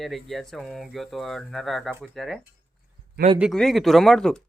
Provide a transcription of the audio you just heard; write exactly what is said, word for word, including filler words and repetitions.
ગયા છે. હું ગયો તો નરા ટાપુ ત્યારે. મેં દીક વી ગયું તું રમાડતું.